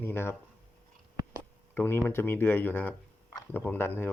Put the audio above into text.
นี่นะครับ ตรงนี้มันจะมีเดือยอยู่นะครับ เดี๋ยวผมดันให้ดู